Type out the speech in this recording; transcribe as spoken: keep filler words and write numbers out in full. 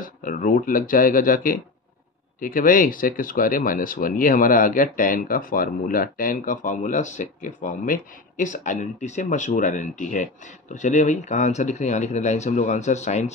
Root लग जाएगा जाके, ठीक है भाई, sec square A minus one. ये हमारा आ गया टेन का फार्मूला। टेन का फार्मूला सेक के फॉर्म में इस आइडेंटिटी से मशहूर आइडेंटिटी है। तो चलिए भाई, कहाँ आंसर लिख रहे हैं, यहाँ लिख रहे हैं लाइन से हम लोग आंसर साइन।